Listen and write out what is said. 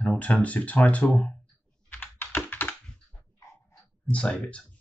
an alternative title and save it.